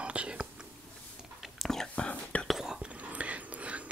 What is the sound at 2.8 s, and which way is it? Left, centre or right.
Whispering, right.